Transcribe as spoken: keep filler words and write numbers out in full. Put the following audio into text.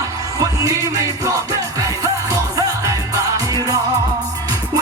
วันนี้ไม่พอเป็นแฟนขอ standby รอ.